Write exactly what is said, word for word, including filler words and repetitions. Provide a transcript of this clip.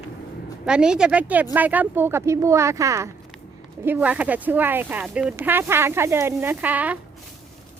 วันนี้จะไปเก็บใบก้ามปูกับพี่บัวค่ะ พี่บัวเขาจะช่วยค่ะ ดูท่าทางเขาเดินนะคะ